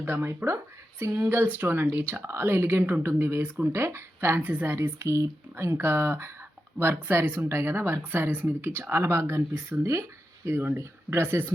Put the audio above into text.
చూద్దామా ఇప్పుడు. Single stone అండి, చాలా ఎలిగెంట్ ఉంటుంది వేసుకుంటే. ఫ్యాన్సీ శారీస్కి, ఇంకా వర్క్ శారీస్ ఉంటాయి కదా, వర్క్ శారీస్ మీదకి చాలా బాగా కనిపిస్తుంది. ఇదిగోండి డ్రెస్సెస్.